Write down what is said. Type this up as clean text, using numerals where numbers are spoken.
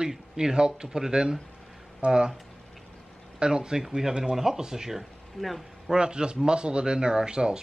Need help to put it in. I don't think we have anyone to help us this year. No. We're going to have to just muscle it in there ourselves.